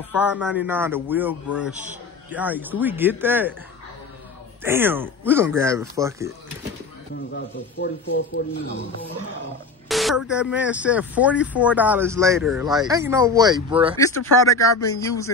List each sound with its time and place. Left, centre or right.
0.2 s speech: centre
4.6 s speech: centre
7.3 s speech: left
9.8 s a sound: centre
10.3 s speech: centre
13.9 s speech: centre